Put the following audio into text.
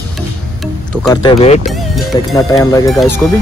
तो करते हैं वेट, देखते हैं कितना टाइम लगेगा इसको भी।